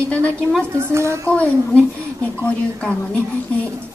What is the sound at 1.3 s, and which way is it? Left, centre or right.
Speech, left.